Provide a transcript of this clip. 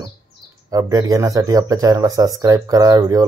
Update घेण्यासाठी आपल्या चॅनलला सबस्क्राईब करा, व्हिडिओ.